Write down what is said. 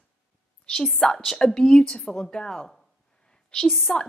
She's such a beautiful girl. She's such